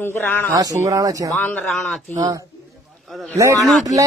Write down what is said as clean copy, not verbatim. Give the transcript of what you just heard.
हाँ, सुंगराना थी। बांदराना थी। हाँ। लाइट लूट।